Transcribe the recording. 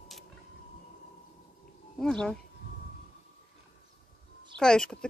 Ага. Каюшка, ты